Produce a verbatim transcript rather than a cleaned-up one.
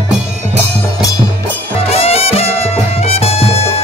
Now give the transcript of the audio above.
(no speech)